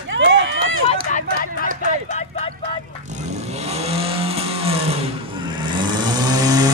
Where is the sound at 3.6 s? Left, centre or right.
Centre.